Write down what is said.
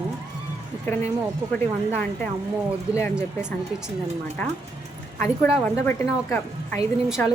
ఇక్కడనేమో ఒక్కొక్కటి 100 అంటే అమ్మో వద్దులే అని చెప్పేసి అనిపించింది అనమాట. అది కూడా 100 పెట్టినా ఒక 5 నిమిషాలు.